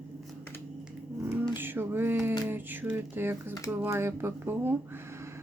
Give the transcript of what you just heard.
Ну, що ви чуєте, як збиває ППО.